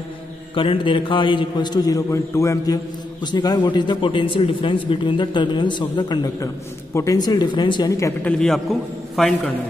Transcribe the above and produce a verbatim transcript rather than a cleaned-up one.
Current दे रखा I is equals to zero point two ampere. उसने कहा what is the potential difference between the terminals of the conductor. Potential difference यानी capital V आपको find करना है।